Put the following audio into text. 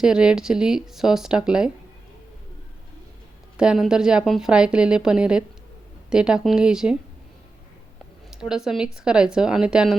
Red chilli sauce टाकला आहे. त्यानंतर जे आपण फ्राय केलेले पनीर आहेत ते टाकून घ्यायचे. थोडंसं मिक्स करायचं आणि त्यानंतर.